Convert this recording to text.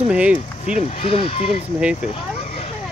Some hay. Feed him some hay fish.